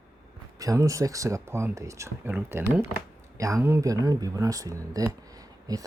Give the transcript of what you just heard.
변수 x가 포함되어 있죠. 이럴 때는 양변을 미분할 수 있는데.